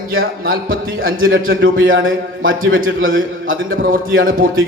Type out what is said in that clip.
45 ലക്ഷം രൂപയാണ് മാറ്റിവെച്ചിട്ടുള്ളത്. അതിന്റെ പ്രവൃത്തിയാണ് പൂർത്തീകരിക്കുന്നത്.